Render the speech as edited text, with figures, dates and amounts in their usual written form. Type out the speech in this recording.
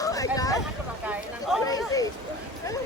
Crazy.